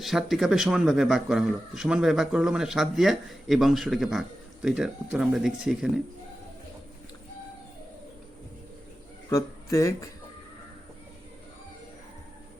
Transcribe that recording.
7টি কাপে সমানভাবে ভাগ করা হলো। তো সমানভাবে ভাগ করা হলো মানে 7 দিয়ে এই অংশটাকে ভাগ। তো এটার উত্তর আমরা দেখছি এখানে, প্রত্যেক।